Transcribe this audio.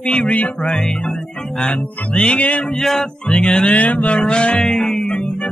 Refrain and singing, just singing in the rain.